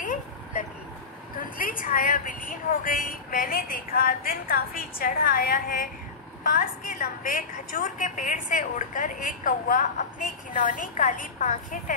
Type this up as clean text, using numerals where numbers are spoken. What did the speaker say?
लगी। धुंधली छाया विलीन हो गई। मैंने देखा दिन काफी चढ़ आया है। पास के लंबे खजूर के पेड़ से उड़कर एक कौवा अपनी घिनौनी काली पांखें।